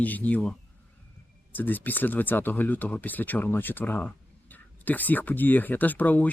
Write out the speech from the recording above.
Ніч гніву. Це десь після 20 лютого, після Чорного четверга. В тих всіх подіях я теж брав участь.